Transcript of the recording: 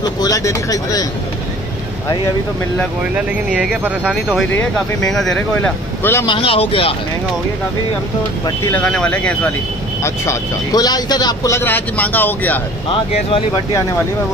लोग कोयला डेली खरीद रहे हैं? भाई अभी तो मिल रहा है कोयला, लेकिन ये है कि परेशानी तो हो ही रही है, काफ़ी महंगा दे रहे कोयला। कोयला महंगा हो गया है। महंगा हो गया काफ़ी। हम तो भट्टी लगाने वाले हैं गैस वाली। अच्छा। कोयला इधर आपको लग रहा है कि महंगा हो गया है? हाँ, गैस वाली भट्टी आने वाली है।